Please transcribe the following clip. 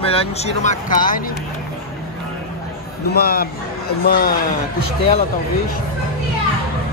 Melhor a gente ir numa carne, numa costela talvez.